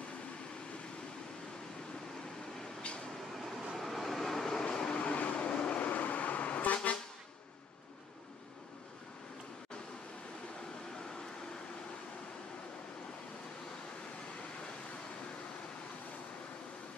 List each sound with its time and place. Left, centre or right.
3.7 s train: centre
4.6 s vehicle: left
5.0 s vehicle: left
5.5 s vehicle: left
5.8 s vehicle: left